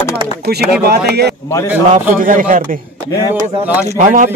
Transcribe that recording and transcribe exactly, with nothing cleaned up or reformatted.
खुशी की बात है ये। अल्लाह आपको जज़ाए खैर दे। हम आप।